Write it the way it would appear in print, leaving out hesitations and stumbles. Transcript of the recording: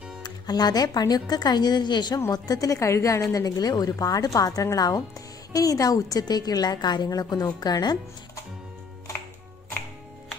അല്ലാതെ പണിയൊക്കെ കഴിഞ്ഞതിന് ശേഷം മൊത്തത്തിൽ കഴുകുകയാണെന്നുണ്ടെങ്കിൽ ഒരുപാട് പാത്രങ്ങളാവും. ഇനി ഇതാ ഉച്ചത്തേക്കുള്ള കാര്യങ്ങളൊക്കെ നോക്കുകയാണ്.